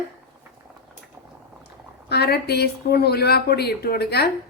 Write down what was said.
1/2 teaspoon ഉലുവാപ്പൊടി ഇട്ട് കൊടുക്കാം.